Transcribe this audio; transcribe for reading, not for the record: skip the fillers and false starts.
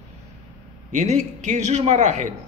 يعني كاين جوج مراحل.